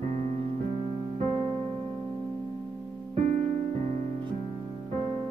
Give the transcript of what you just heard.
(no speech)